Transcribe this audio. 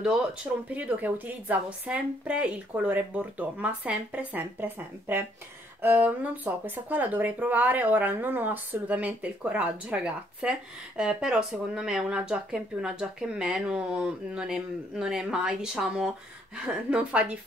C'era un periodo che utilizzavo sempre il colore bordeaux, ma sempre, sempre, sempre. Non so, questa qua la dovrei provare, ora non ho assolutamente il coraggio, ragazze, però secondo me una giacca in più, una giacca in meno non è mai, diciamo, non fa differenza.